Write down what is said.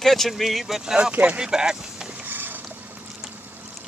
Catching me, but now put me back.